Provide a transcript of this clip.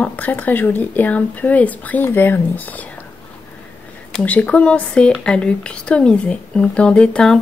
Très très joli et un peu esprit vernis. Donc j'ai commencé à le customiser donc dans des teintes.